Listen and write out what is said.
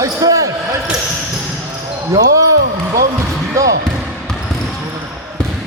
Nice 패스! 야, 리바운드 죽인다.